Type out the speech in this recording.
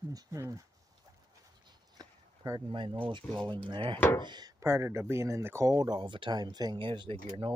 Pardon my nose blowing there. Part of the being in the cold all the time thing is that your nose.